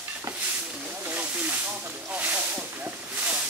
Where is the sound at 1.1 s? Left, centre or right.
Right.